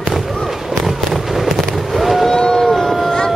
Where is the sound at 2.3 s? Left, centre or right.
Centre.